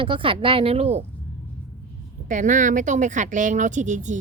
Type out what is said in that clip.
ก็ขัดได้นะลูก แต่หน้าไม่ต้องไปขัดแรงเราฉีด